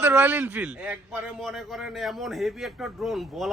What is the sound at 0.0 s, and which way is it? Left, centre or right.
A man's voice, centre.